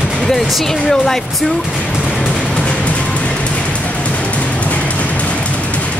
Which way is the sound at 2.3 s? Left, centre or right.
Left.